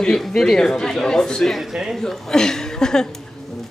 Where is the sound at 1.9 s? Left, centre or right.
Centre.